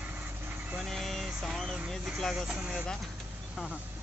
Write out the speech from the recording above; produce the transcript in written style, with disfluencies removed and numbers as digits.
కొన్ని sound music లాగా వస్తుంది కదా.